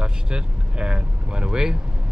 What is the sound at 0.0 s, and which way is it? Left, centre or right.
Vehicle, right.